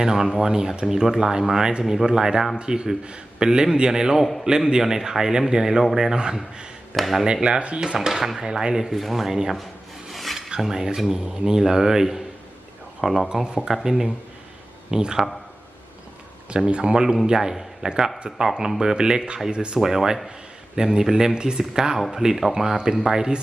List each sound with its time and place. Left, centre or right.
0.0 s speech: centre
4.2 s speech: centre
4.4 s speech: centre
6.9 s speech: centre
7.6 s speech: right
8.0 s speech: centre
8.9 s speech: centre
10.1 s filing: centre
10.6 s a man's voice: centre
16.8 s speech: centre
19.8 s speech: centre